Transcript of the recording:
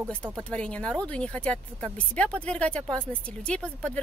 Столпотворения народу и не хотят как бы себя подвергать опасности, людей подвергать.